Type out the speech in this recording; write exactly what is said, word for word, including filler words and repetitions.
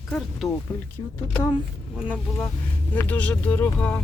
Картопельки ото там, вона була не дуже дорога.